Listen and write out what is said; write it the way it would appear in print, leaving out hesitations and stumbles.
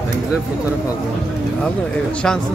Ben güzel bir fotoğraf aldım. Aldım, evet. Şansın.